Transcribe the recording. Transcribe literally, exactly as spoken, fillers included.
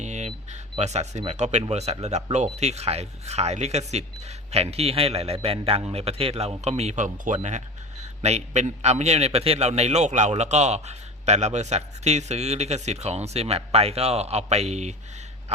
บริษัท ซีแมป ก็เป็นบริษัทระดับโลกที่ขายขายลิขสิทธิ์แผนที่ให้หลาย ๆ แบรนด์ดังในประเทศเราก็มีพอสมควรนะฮะ ในเป็นเอาไม่ใช่ในประเทศเราในโลกเราแล้วก็แต่ละบริษัทที่ซื้อลิขสิทธิ์ของ ซีแมป ไปก็เอาไป